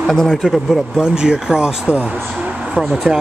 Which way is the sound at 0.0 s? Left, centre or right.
Centre.